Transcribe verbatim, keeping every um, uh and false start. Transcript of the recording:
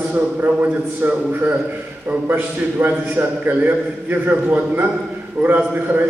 Проводится уже почти два десятка лет ежегодно в разных районах.